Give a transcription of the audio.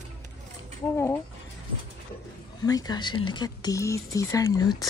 Oh my gosh, and look at these. These are new.